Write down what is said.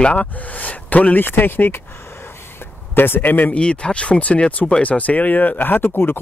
Klar, tolle Lichttechnik. Das MMI Touch funktioniert super, ist aus Serie. Er hat eine gute